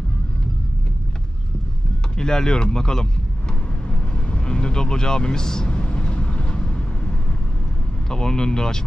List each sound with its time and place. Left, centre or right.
2.1 s speech: centre
3.9 s vehicle: left
5.7 s vehicle: left
8.1 s speech: centre